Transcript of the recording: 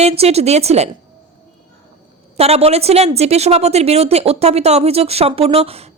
Cheat দিয়েছিলেন। তারা বলেছিলেন, জিপি সভাপতির বিরুদ্ধে উত্থাপিত অভিযোগ সম্পূর্ণ।